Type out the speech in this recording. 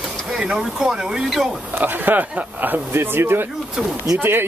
Hey, no recording. What are you doing? Did you do it? YouTube. You did.